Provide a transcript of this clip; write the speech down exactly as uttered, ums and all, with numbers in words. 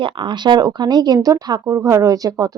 আসার ওখানেই কিন্তু ঠাকুর ঘর রয়েছে কত।